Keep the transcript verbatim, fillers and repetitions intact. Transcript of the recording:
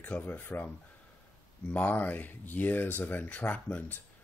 Recover from my years of entrapment.